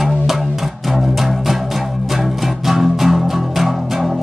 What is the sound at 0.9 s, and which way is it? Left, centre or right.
Music, centre.